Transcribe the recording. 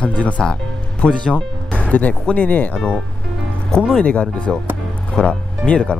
感じのさ、ポジションでね、ここにね、小物入れがあるんですよ。ほら、見えるかな。